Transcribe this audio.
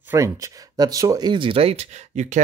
French. That's so easy, right? You can.